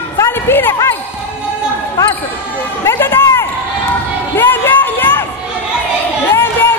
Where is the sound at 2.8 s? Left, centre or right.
Left.